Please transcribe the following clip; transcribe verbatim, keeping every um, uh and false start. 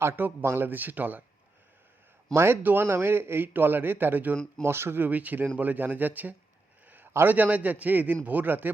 আটক বাংলাদেশি ট্রলার। মায়ের দোয়া নামের এই ট্রলারে তেরো জন মৎস্যজীবী ছিলেন বলে জানা যাচ্ছে। আরও জানা যাচ্ছে, এদিন ভোর রাতে।